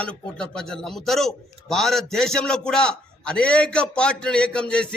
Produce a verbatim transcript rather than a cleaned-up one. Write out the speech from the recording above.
నాలుగు కోట్ల ప్రజలు నమ్ముతారు. భారతదేశంలో కూడా అనేక పార్టీలను ఏకం చేసి.